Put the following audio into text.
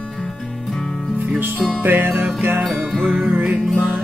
Feel so bad I've got a worried mind.